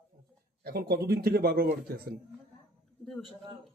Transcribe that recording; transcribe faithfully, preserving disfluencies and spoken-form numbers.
এখন কতদিন থেকে বাবার বাড়িতে আছেন? দুই বছর।